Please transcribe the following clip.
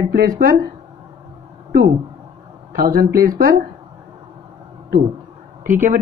Place पर 2, thousand place पर 2, ठीक है।